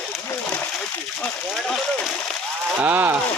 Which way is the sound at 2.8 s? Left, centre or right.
Right.